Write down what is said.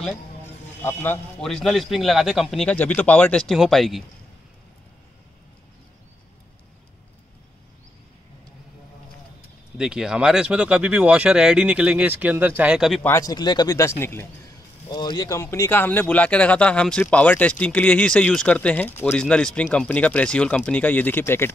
अपना original spring लगा दे company का, जब भी तो पावर टेस्टिंग हो पाएगी। देखिए हमारे इसमें तो कभी भी वॉशर ऐड ही निकलेंगे इसके अंदर, चाहे कभी 5 निकले कभी 10 निकले। और ये कंपनी का हमने बुला के रखा था, हम सिर्फ पावर टेस्टिंग के लिए ही इसे यूज़ करते हैं। Original spring company का, प्रेसीहोल कंपनी का। ये देखिए पैकेट।